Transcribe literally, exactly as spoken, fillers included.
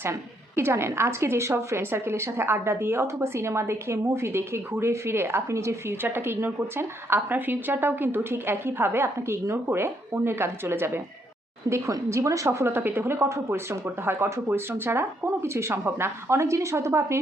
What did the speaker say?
কি জানেন, আজকে যেসব ফ্রেন্ড সার্কেলের সাথে আড্ডা দিয়ে অথবা সিনেমা দেখে, মুভি দেখে, ঘুরে ফিরে আপনি নিজের ফিউচারটাকে ইগনোর করছেন, আপনার ফিউচারটাও কিন্তু ঠিক একইভাবে আপনাকে ইগনোর করে অন্যের কাঁধে চলে যাবে। দেখুন, জীবনে সফলতা পেতে হলে কঠোর পরিশ্রম করতে হয়। কঠোর পরিশ্রম ছাড়া কোনো কিছুই সম্ভব না। অনেক জিনিস হয়তো বা আপনি।